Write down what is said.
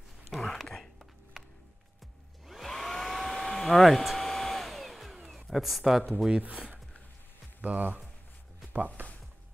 Okay. All right. Let's start with the pap.